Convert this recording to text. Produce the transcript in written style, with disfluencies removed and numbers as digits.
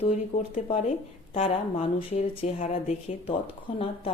তৈরি করতে পারে। তারা মানুষের চেহারা দেখে তৎক্ষণাৎ।